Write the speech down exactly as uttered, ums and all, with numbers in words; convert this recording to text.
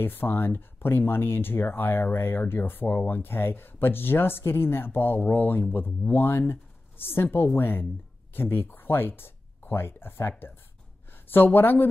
Fund, putting money into your I R A or your four oh one k, but just getting that ball rolling with one simple win can be quite, quite effective. So what I'm gonna